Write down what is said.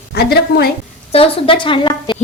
अद्रकमुळे चव सुद्धा छान लागते.